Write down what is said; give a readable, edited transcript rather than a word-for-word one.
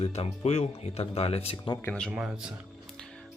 Там пил і так далі. Всі кнопки нажимаються.